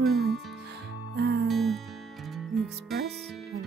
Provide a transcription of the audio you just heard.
Really nice. AliExpress.